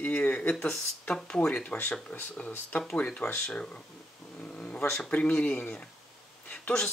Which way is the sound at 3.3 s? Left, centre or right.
Left.